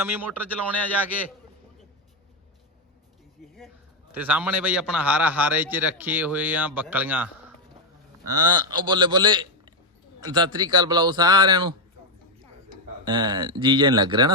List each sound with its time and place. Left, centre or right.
0.0 s a man's voice: centre
4.1 s a man's voice: centre
13.1 s a man's voice: centre